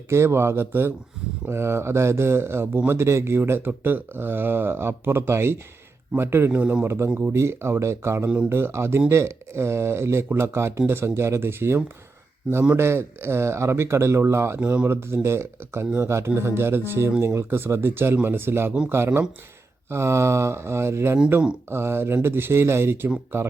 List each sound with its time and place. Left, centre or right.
0.1 s speech: right
7.1 s speech: right
7.3 s speech: right
14.6 s speech: right
14.8 s speech: right